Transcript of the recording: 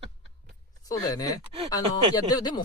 そうだよね。いや、でも。